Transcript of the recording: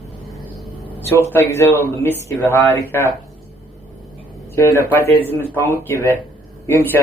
Çok da güzel oldu, mis gibi, harika. Şöyle patatesimiz pamuk gibi yumuşak.